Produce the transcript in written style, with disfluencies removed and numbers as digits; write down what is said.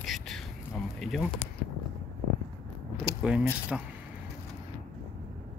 Но мы идем в другое место.